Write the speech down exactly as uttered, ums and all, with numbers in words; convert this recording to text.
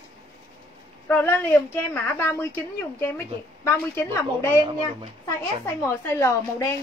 Rồi lên liền cho em mã ba mươi chín dùng cho em mấy chị. ba mươi chín là màu đen nha. Size S, size M, size L màu đen.